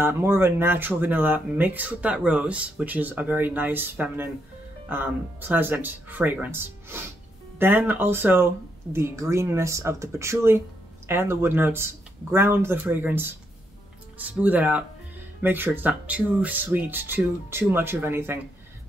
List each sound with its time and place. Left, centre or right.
0.0 s speech: centre